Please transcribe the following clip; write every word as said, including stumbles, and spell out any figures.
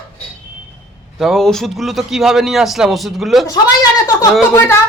তবে ওষুধগুলো তো কিভাবে নিয়ে আসলাম ওষুধগুলো? সবাই জানে তোর কর্তব্য এটা।